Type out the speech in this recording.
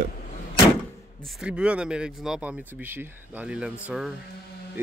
Distribué en Amérique du Nord par Mitsubishi, dans les Lancer.